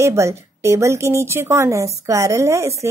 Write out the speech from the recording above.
Table, table के नीचे कौन है? स्क्वायरल है, इसलिए।